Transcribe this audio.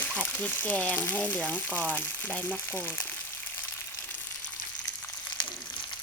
ผัดพริกแกงให้เหลืองก่อน ใบมะกรูด